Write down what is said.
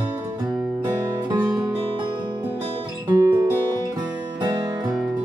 (no speech)